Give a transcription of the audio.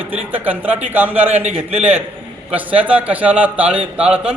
व्यतिरिक्त कंत्राटी कामगार यांनी घेतलेले आहेत. कशाचा कशाला ताळतंत्र.